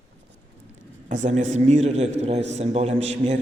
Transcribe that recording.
A zamiast mirry, która jest symbolem śmierci,